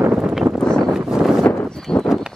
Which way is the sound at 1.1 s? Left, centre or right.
Centre.